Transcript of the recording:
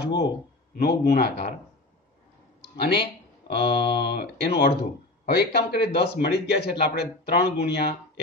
બાજુઓનો ગુણાકાર અને એનું અડધું. હવે એક કામ કરીએ, 10 મળી જ ગયા છે એટલે આપણે 3 ગુણ્યા.